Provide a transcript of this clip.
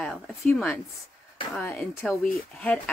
A few months until we head